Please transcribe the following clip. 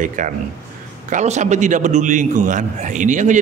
Kalau sampai tidak peduli lingkungan, nah ini yang